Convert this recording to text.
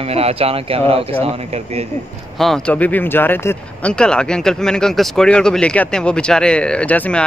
मैंने अचानक कैमरा आपके सामने कर दिया जी। हाँ तो अभी भी हम जा रहे थे, अंकल आ गए। अंकल फिर मैंने कहा uncle security guard को भी लेके आते हैं, वो बेचारे जैसे मैं।